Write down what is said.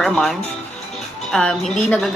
A month. Hindi nagagamit.